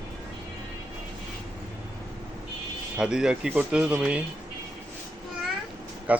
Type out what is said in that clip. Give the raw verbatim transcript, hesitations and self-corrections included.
খাদিজা, কি করতেছো তুমি? কাজ।